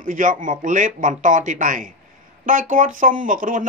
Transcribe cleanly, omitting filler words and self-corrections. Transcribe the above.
យកមកលេបបន្តទៀតដែរ ដោយគាត់សុំមករស់។